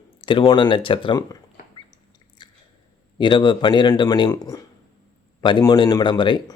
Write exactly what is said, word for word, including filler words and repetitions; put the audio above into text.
திருவோண நட்சத்திரம் இரவு பன்னிரெண்டு மணி பதிமூணு நிமிடம் வரை.